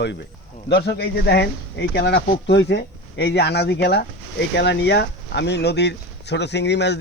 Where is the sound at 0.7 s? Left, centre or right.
Left.